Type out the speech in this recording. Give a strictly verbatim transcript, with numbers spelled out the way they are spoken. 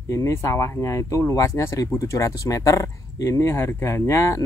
Ini sawahnya itu luasnya seribu tujuh ratus meter. Ini harganya.